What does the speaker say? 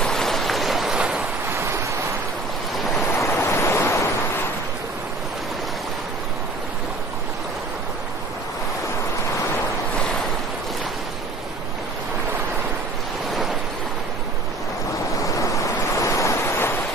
(no speech)